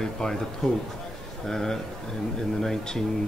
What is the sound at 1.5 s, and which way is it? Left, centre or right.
A man's voice, centre.